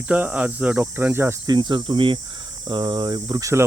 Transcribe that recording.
इथं आज डॉक्टरांच्या हस्तींचं तुम्ही वृक्ष.